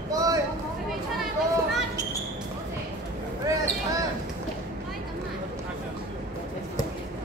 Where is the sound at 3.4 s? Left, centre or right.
Centre.